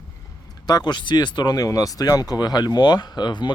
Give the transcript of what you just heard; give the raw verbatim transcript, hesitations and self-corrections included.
Також з цієї сторони у нас стоянкове гальмо.